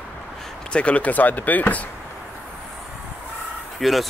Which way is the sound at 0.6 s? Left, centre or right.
Centre.